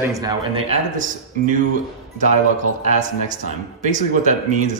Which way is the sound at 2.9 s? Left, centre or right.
Centre.